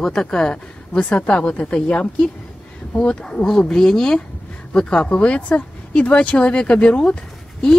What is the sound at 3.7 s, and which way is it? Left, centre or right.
Speech, centre.